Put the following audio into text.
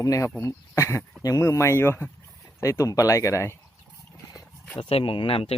ผมเนี่ยครับผม ยังมือใหม่อยู่ ใส่ตุ่มปลาไหลก็ได้ ก็ใส่หม่องน้ำจัง